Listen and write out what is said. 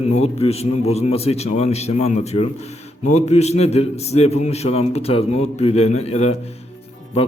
Nohut büyüsünün bozulması için olan işlemi anlatıyorum. Nohut büyüsü nedir? Size yapılmış olan bu tarz nohut büyülerini ya da